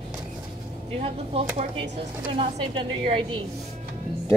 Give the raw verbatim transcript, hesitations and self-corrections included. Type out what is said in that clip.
Do you have the full four cases? Because they're not saved under your I D.